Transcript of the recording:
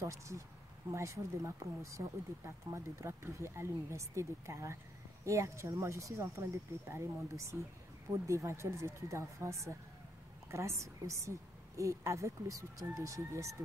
Sortie major de ma promotion au département de droit privé à l'université de Kara. Et actuellement, je suis en train de préparer mon dossier pour d'éventuelles études en France, grâce aussi et avec le soutien de GDS.